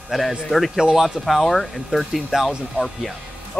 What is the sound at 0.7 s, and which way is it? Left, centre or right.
Speech, centre.